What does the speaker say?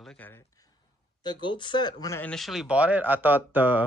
Look at it. The gold set, when I initially bought it, I thought the